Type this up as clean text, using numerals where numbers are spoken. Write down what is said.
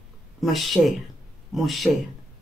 Ma chère, mon cher.